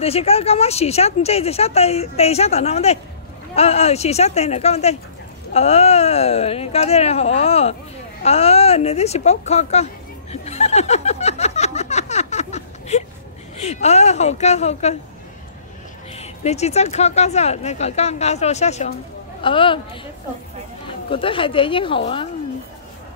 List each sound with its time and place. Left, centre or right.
0.0 s speech: left
10.3 s chuckle: left
13.6 s speech: left
16.2 s speech: left
21.1 s speech: left